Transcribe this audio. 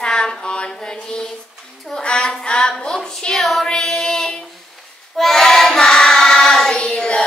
Time on her knees to us a book she'll read. Grandma, we love.